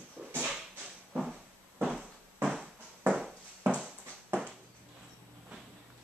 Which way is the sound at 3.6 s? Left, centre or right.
Centre.